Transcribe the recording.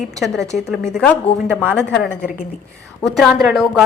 చంద్ర చేతుల మీదుగా గోవింద మాలధారణ జరిగింది. ఉత్తరాంధ్రలో.